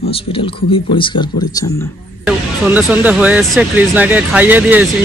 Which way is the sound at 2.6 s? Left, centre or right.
Centre.